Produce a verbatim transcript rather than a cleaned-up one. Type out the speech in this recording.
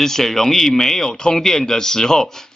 水溶液没有通电的时候。